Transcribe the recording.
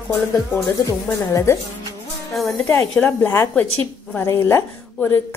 கோலங்கள் போடுறது ரொம்ப நல்லது. நான் வந்துட்டு ஆக்சுவலாக பிளாக் வச்சு வரையில ஒரு